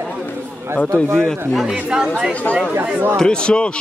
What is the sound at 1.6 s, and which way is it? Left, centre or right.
Speech, centre.